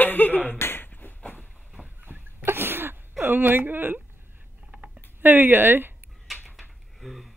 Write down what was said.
I'm done. Oh my god. There we go.